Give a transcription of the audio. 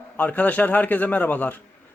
Arkadaşlar, herkese merhabalar.